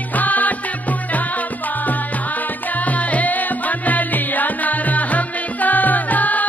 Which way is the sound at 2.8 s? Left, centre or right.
Left.